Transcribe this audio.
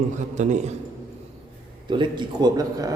ครับตัวนี้ ตัวเล็กกี่ขวบแล้วครับ